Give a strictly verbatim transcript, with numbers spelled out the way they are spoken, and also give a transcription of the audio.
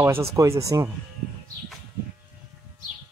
Essas coisas assim.